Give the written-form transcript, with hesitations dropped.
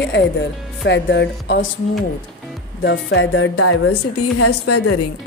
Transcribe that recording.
Either feathered or smooth. The feather diversity has feathering.